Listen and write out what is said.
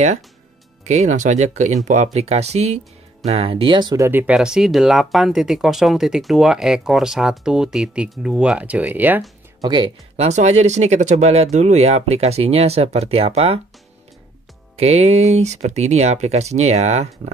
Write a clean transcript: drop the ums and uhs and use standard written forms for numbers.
Ya. Oke, langsung aja ke info aplikasi. Nah, dia sudah di versi 8.0.2 ekor 1.2 cuy ya. Oke, langsung aja di sini kita coba lihat dulu ya aplikasinya seperti apa. Oke, seperti ini ya aplikasinya ya. Nah,